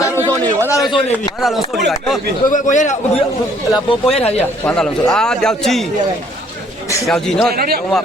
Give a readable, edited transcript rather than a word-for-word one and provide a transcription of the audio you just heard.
စောနေဝမ်းသာလုံးစောနေပြီ ဝမ်းသာလုံးစောနေပါနော် ကိုကိုကိုရိုက်တာကိုလာပေါ်ပေါ်ရိုက်ထားသေး ဝမ်းသာလုံးစောအာပြောက်ကြီးပြောက်ကြီးနော်လုံးဝ။